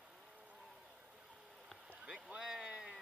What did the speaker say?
Big wave.